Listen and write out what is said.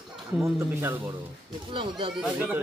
মন তো বিশাল বড়।